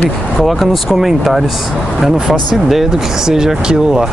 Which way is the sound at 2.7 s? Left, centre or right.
Centre.